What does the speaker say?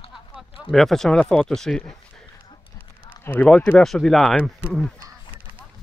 Beh, facciamo la foto, sì. Rivolti verso di là, eh.